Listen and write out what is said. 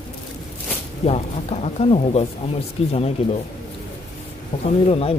いや、赤の方があんまり好きじゃないけど、他の色ない。